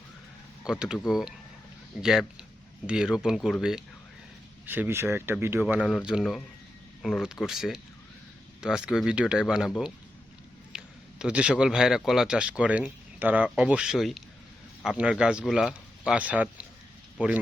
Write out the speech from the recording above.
কতটুকু গ্যাপ দিয়ে রোপণ করবে সে বিষয়ে একটা ভিডিও বানানোর জন্য অনুরোধ করছে। তো আজকে ওই ভিডিওটাই বানাবো। তো যে সকল ভাইয়েরা কলা চাষ করেন তারা অবশ্যই আপনার গাছগুলা 5 হাত পরিমাণ।